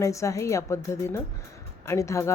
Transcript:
आहे या पद्धतीनं आणि धागा.